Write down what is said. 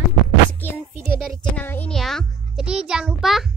Sekian video dari channel ini ya. Jadi jangan lupa.